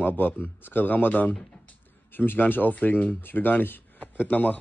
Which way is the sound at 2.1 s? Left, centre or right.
Left.